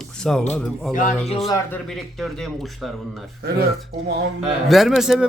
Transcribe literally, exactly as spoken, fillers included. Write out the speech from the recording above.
Sağ ol abim. Allah Yani razı olsun. yıllardır biriktirdiğim kuşlar bunlar. Hele o mahalle. Verme sebebi.